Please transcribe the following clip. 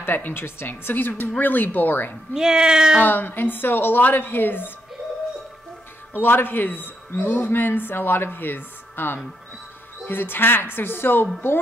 That interesting. So he's really boring. Yeah. And so a lot of his movements and a lot of his attacks are so boring.